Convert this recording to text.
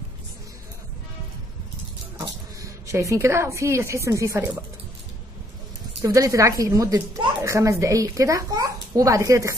شايفين كده في تحس ان في فرق برضه. تفضلي تدعكي لمدة 5 دقايق كده، وبعد كده تغسلي.